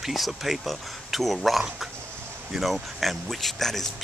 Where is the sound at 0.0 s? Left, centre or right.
Centre.